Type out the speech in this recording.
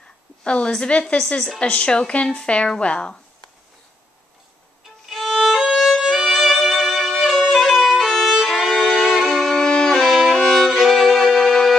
Elizabeth, this is Ashokan Farewell.